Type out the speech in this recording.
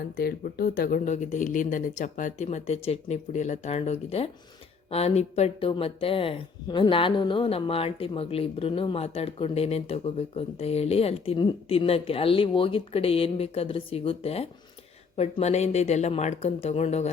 ಅಂತ ಹೇಳ್ಬಿಟ್ಟು ತಗೊಂಡೋಗಿದ್ದೆ. ಇಲ್ಲಿಂದನೇ ಚಪಾತಿ ಮತ್ತು ಚಟ್ನಿ ಪುಡಿ ಎಲ್ಲ ತಗೊಂಡೋಗಿದ್ದೆ. ನಿಪ್ಪಟ್ಟು ಮತ್ತು ನಾನು ನಮ್ಮ ಆಂಟಿ ಮಗಳು ಇಬ್ಬರೂ ಮಾತಾಡ್ಕೊಂಡು ಏನೇನು ತೊಗೋಬೇಕು ಅಂತ ಹೇಳಿ ಅಲ್ಲಿ ತಿನ್ನೋಕ್ಕೆ ಅಲ್ಲಿ ಹೋಗಿದ್ದ ಕಡೆ ಏನು ಬೇಕಾದರೂ ಸಿಗುತ್ತೆ. ಬಟ್ ಮನೆಯಿಂದ ಇದೆಲ್ಲ ಮಾಡ್ಕೊಂಡು ತೊಗೊಂಡೋಗೋಣ.